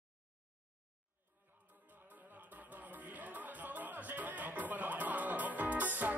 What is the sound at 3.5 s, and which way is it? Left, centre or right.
Music, right.